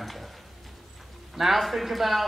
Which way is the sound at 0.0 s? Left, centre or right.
Centre.